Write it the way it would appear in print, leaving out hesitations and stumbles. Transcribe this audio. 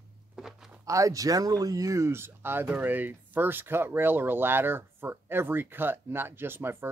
I generally use either a first cut rail or a ladder for every cut, not just my first.